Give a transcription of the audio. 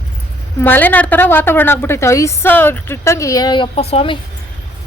ಮಲೆನಾಡ್ ಥರ ವಾತಾವರಣ ಆಗ್ಬಿಟ್ಟೈತೆ. ಐಸ ಇಟ್ಟಂಗೆ. ಯಪ್ಪ ಸ್ವಾಮಿ.